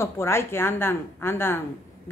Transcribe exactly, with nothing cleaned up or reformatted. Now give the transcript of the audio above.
Por ahí que andan, andan.